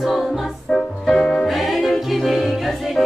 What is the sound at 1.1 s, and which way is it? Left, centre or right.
Music, centre.